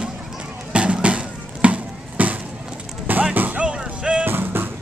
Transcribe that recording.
Right shoulder, shift.